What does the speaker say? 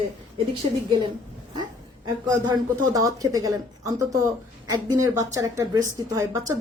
এদিক সেদিক গেলেন, হ্যাঁ, ধরেন কোথাও দাওয়াত খেতে গেলেন, অন্তত একদিনের বাচ্চার একটা ড্রেস দিতে হয়। বাচ্চা।